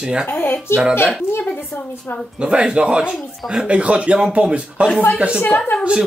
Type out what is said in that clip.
Czy nie? Da radę? Nie będę sobą mieć małych. No weź, no chodź. Daj mi spokój. Ej, chodź, ja mam pomysł. Chodź, Mufinka, szybko.